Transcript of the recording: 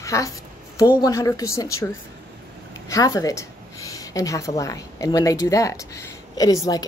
Half full 100% truth, half of it, and half a lie. And when they do that, it is like